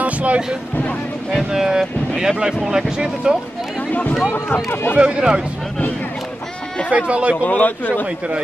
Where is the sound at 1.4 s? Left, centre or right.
Centre.